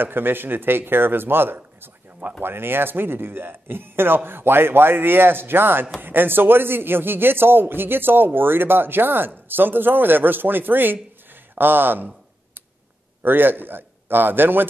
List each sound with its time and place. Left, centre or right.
0.0 s a man's voice: right
13.2 s a man's voice: right